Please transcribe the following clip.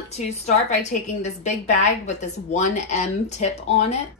To start by taking this big bag with this 1M tip on it.